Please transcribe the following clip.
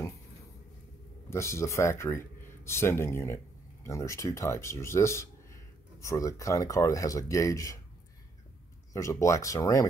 This is a factory sending unit, and there's two types. There's this for the kind of car that has a gauge. There's a black ceramic.